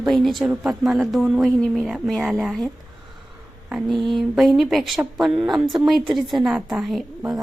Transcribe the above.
बहिणीच्या रूपात मला दोन वहिनी मिळाल्या आहेत आणि बहिणीपेक्षा पण आमचं मैत्रीचं नातं आहे बघा.